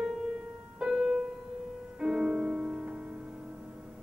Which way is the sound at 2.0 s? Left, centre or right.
Centre.